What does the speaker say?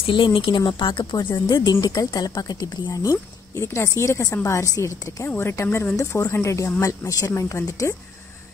இல்லை, இன்றைக்கி நம்ம பார்க்க போகிறது வந்து திண்டுக்கல் தலப்பாக்கட்டி பிரியாணி. இதுக்கு நான் சீரக சம்பா அரிசி எடுத்திருக்கேன். ஒரு டம்ளர் வந்து 400 ml measurement வந்துட்டு.